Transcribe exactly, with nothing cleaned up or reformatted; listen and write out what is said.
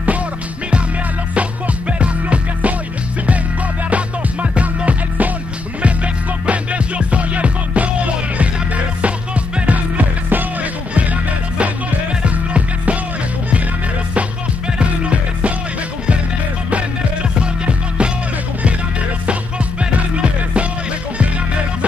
Mírame a los ojos, verás lo que soy. Si vengo de a ratos marcando el son, me descomprendes, yo soy el control. Mírame a los ojos, verás lo que soy. Mírame a los ojos, verás lo que soy. Mírame a los ojos, verás lo que soy. Me comprendes, comprendes, yo soy el control. Mírame a los ojos, verás lo que soy. Mírame a los